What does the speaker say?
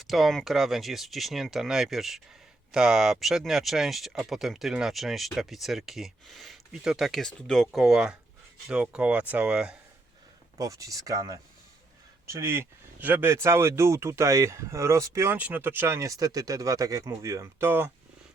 W tą krawędź jest wciśnięta najpierw ta przednia część, a potem tylna część tapicerki. I to tak jest tu dookoła całe powciskane. Czyli żeby cały dół tutaj rozpiąć, no to trzeba niestety te dwa, tak jak mówiłem, to.